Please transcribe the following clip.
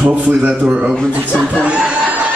Hopefully that door opens at some point.